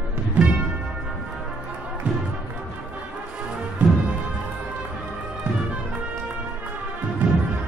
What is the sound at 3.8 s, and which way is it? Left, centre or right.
Music, right.